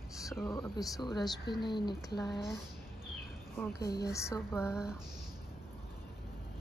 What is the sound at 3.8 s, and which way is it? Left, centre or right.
Speech, centre.